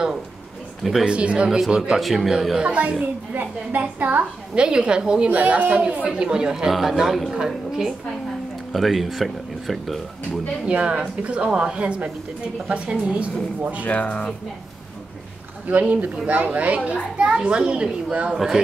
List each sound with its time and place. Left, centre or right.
1.0 s a woman's voice: right
2.0 s speech: centre
2.6 s a woman's voice: right
3.3 s a woman's voice: right
4.6 s a woman's voice: centre
10.6 s a woman's voice: right
13.8 s speech: left
15.7 s a woman's voice: right
18.3 s a child's voice: centre